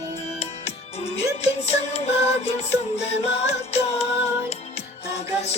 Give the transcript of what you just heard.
പുണ്യത്തിൻ സമ്പാദ്യം സ്വന്തമാക്കാൻ ആകാശ.